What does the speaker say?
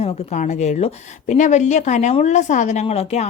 നമുക്ക് കാണുകയുള്ളൂ. പിന്നെ വലിയ കനമുള്ള സാധനങ്ങളൊക്കെ.